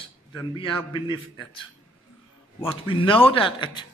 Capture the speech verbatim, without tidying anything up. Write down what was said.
Then we are beneath it. What we know that at